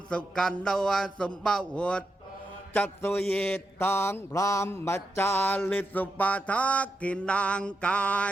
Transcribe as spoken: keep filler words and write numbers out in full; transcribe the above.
สุกันโนสุมบหุต จัตุเยตังพรหมจาริสุปทากินางกาย